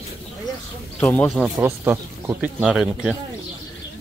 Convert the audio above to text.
То можно просто купить на рынке.